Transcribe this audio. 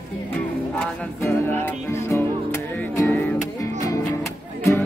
А над горами жовтий дим.